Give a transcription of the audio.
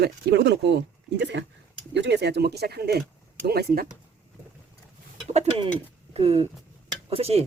이걸 얻어놓고 이제서야 요즘에서야 좀 먹기 시작하는데 너무 맛있습니다. 똑같은 그 버섯이.